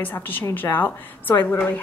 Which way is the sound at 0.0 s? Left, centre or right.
Left.